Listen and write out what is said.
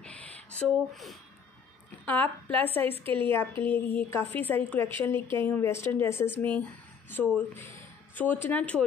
सो आप plus size के लिए आपके लिए ये काफ़ी सारी कलेक्शन लेके आई हूँ वेस्टर्न ड्रेसेस में। सो सोचना छोड़।